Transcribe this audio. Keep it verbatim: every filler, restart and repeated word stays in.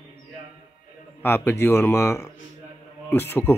आपके जीवन में सुख।